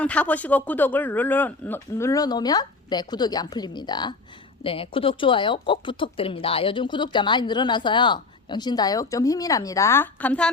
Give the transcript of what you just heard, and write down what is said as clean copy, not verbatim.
다 보시고 구독을 눌러 놓으면 네, 구독이 안 풀립니다. 네, 구독, 좋아요 꼭 부탁드립니다. 요즘 구독자 많이 늘어나서요. 영신다육 좀 힘이 납니다. 감사합니다.